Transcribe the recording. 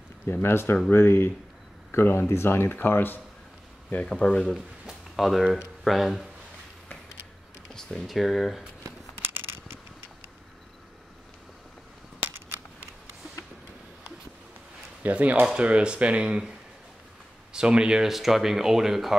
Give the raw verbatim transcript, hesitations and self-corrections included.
Yeah, Mazda really good on designing the cars. Yeah, compared with the other brand. Just the interior. Yeah, I think after spending so many years driving older cars,